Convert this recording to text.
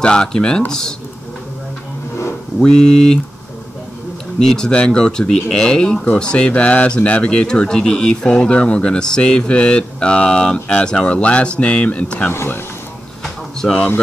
Documents. We need to then go to the A, go Save As, and navigate to our DDE folder, and we're going to save it as our last name and template. So I'm going